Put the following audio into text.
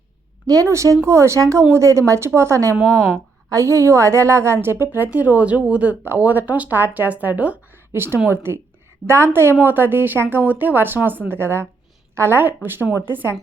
నేను శంఖం ఊదేది మర్చిపోతానేమో, అయ్యయ్యో అదెలాగా అని చెప్పి ప్రతిరోజు ఊదటం స్టార్ట్ చేస్తాడు విష్ణుమూర్తి. దాంతో ఏమవుతుంది, శంఖం ఊదితే వర్షం వస్తుంది కదా. అలా విష్ణుమూర్తి శంఖం.